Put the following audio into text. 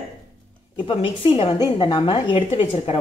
இப்போ மிக்சியில் வந்து இந்த நம்ம எடுத்து வச்சிருக்கிற